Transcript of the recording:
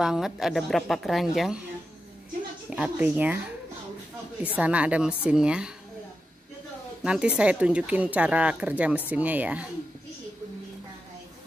Banget, ada berapa keranjang. Ini apinya. Di sana ada mesinnya. Nanti saya tunjukin cara kerja mesinnya ya.